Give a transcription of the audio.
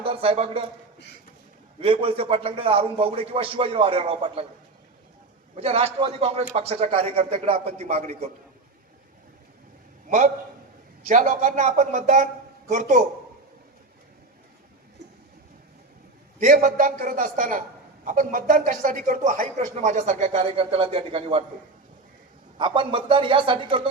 आमदार साहेबांकडे, विवेक वळसे पाटलांकडे, अरुण भाऊकडे किंवा शिवाजीराव आढळराव पाटलांकडे, म्हणजे राष्ट्रवादी काँग्रेस पक्षाच्या कार्यकर्त्याकडे आपण ती मागणी करतो. मग ज्या लोकांना आपण मतदान करतो ते मतदान करत असताना आपण मतदान कशासाठी करतो हाही प्रश्न माझ्यासारख्या कार्यकर्त्याला त्या ठिकाणी वाटतो. आपण मतदान यासाठी करतो.